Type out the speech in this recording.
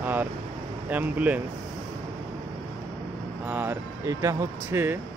আর ambulance. আর এটা হচ্ছে।